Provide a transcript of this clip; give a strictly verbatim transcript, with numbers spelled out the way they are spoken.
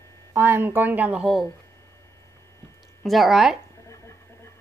I'm going down the hall. Is that right?